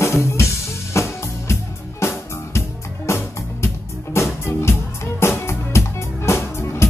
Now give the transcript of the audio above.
(no speech)